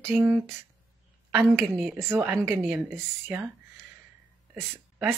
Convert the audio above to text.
Unbedingt angenehm, so angenehm ist, ja. Es, weißt